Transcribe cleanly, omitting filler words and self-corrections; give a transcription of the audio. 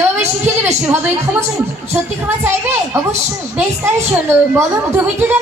যেভাবে শিখিয়ে দেবে সেভাবেই ক্ষমা চাইবে। সত্যি ক্ষমা চাইবে? অবশ্যই। বেশ, তাহলে শোনো। বলো। তুমি যদি।